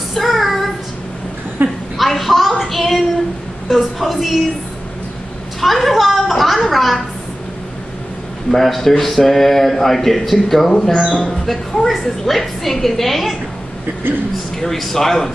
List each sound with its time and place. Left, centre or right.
0.1 s child singing: centre
1.6 s a woman's voice: right
2.0 s a woman's voice: centre
2.6 s a sound: centre
3.7 s a man's voice: centre
5.6 s a woman's voice: centre
8.5 s a man's voice: centre
14.6 s a man's voice: centre